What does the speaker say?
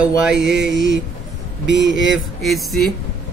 YAEBFHC।